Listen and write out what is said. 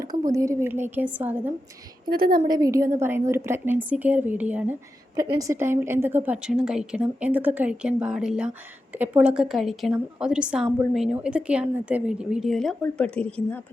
എല്ലാവർക്കും പുതിയൊരു വീഡിയോയിലേക്ക് സ്വാഗതം. ഇന്നത്തെ നമ്മുടെ വീഡിയോ എന്ന് പറയുന്നത് ഒരു pregnancy care video ആണ്. പ്രഗ്നൻസി ടൈമിൽ എന്തൊക്കെ ഭക്ഷണം കഴിക്കണം, എന്തൊക്കെ കഴിക്കാൻ പാടില്ല, എപ്പോഴൊക്കെ കഴിക്കണം, അതൊരു സാമ്പിൾ മെനു, ഇതൊക്കെയാണ് ഇന്നത്തെ വീഡിയോയിൽ ഉൾപ്പെടുത്തിയിരിക്കുന്നത്. അപ്പം.